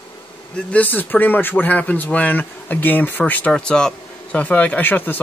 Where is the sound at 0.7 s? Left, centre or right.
Left.